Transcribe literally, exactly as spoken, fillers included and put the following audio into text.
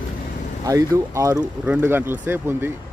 ఐదు ఆరు రెండు గంటల సేపు ఉంది.